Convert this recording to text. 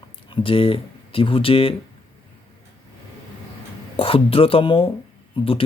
যে ত্রিভুজের ক্ষুদ্রতম দুটি।